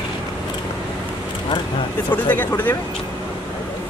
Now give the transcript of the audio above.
ते छोटे दे क्या, छोटे दे।